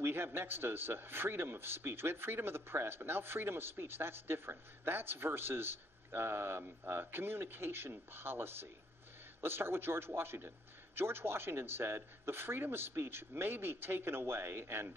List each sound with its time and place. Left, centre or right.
0.0 s a man's voice: right